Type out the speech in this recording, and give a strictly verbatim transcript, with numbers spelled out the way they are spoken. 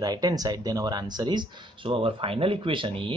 Right hand side, then our answer is, so our final equation is.